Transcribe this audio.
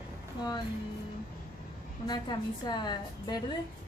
Con una camisa verde.